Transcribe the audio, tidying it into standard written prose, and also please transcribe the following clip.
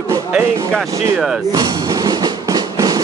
Em Caxias.